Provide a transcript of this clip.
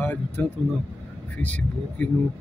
Rádio, tanto no Facebook, no